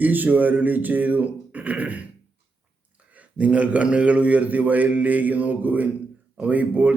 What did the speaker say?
ഈശോ അരുളി ചെയ്തു, നിങ്ങൾ കണ്ണുകൾ ഉയർത്തി വയലിലേക്ക് നോക്കുവിൻ. അവ ഇപ്പോൾ